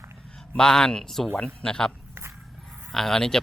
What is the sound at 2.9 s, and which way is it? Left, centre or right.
Speech, centre.